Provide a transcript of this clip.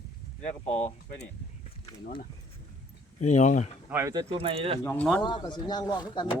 เรียกกระเป๋าไปนี่ ไปนอนน่ะ นี่หยองอ่ะ หอยไปต้นไม้เด้อ หยองนอน ก็สิย่างเลาะคือกัน